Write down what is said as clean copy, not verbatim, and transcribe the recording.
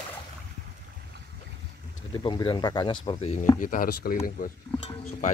Jadi pemberian pakannya seperti ini, kita harus keliling bos, supaya